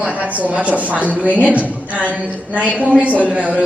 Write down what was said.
I had so much of fun doing it. And நான் எப்பவுமே சொல்லுவேன், ஒரு